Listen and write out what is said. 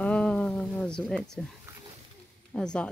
Zu e chu. Aja.